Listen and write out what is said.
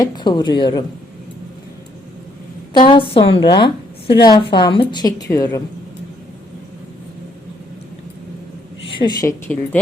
Kıvırıyorum. Daha sonra zürafamı çekiyorum. Şu şekilde.